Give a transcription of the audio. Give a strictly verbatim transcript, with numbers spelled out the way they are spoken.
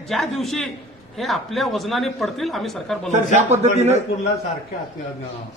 ज्या दिवशी हे आपल्या वजनाने पडतील, आम्ही सरकार बनवू. सर, ज्या पद्धतीने पंढरपूरला सारख्या.